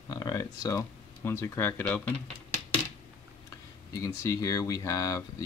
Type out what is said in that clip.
Alright, so once we crack it open, you can see here we have